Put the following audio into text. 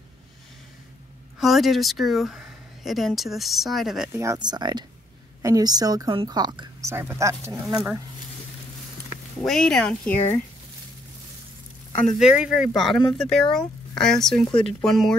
All I did was screw it into the side of it, the outside, and use silicone caulk. Sorry about that, didn't remember. Way down here, on the very, very bottom of the barrel, I also included one more.